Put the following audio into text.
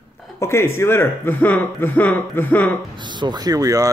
Okay, see you later. So here we are.